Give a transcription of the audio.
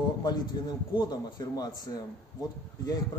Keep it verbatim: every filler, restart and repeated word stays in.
Молитвенным кодам, аффирмациям, вот я их.